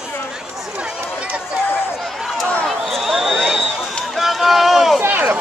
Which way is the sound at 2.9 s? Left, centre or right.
Centre.